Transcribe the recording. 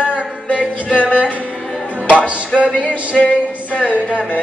Bekleme, başka bir şey söyleme.